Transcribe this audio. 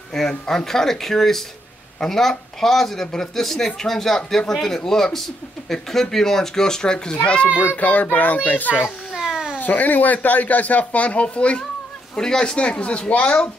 And I'm kind of curious, I'm not positive, but if this snake turns out different than it looks, it could be an orange ghost stripe because it has a weird color, but I don't think so. So anyway, I thought you guys have fun, hopefully. What do you guys think? Is this wild?